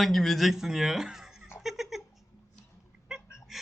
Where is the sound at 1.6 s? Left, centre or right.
Centre.